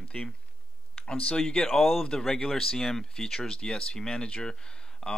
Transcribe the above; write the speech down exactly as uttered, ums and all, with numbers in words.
Theme. Um, so you get all of the regular C M features, D S P Manager,